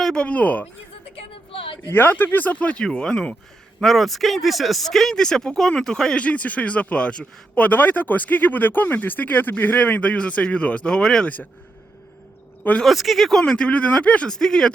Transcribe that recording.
Бабло. Мені за таке не платять. Я тобі заплатю. Ану. Народ, скиньтеся, скиньтеся по коменту, хай я жінці щось заплачу. О, давай тако, скільки буде коментів, стільки я тобі гривень даю за цей відос. Договорилися? От скільки коментів люди напишуть, стільки я.